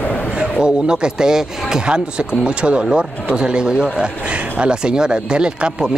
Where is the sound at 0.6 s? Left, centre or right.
Right.